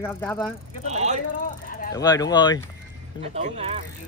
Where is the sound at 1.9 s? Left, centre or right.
Centre.